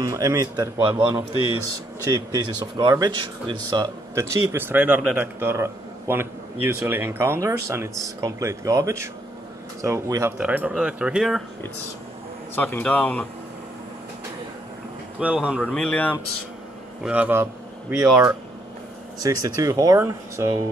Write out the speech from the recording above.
Emitted by one of these cheap pieces of garbage. This is the cheapest radar detector one usually encounters, and it's complete garbage. So we have the radar detector here. It's sucking down 1200 milliamps. We have a VR62 horn, so